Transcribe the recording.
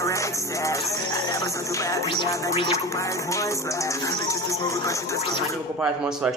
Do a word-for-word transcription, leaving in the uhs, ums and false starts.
Она не выкупает мой swag.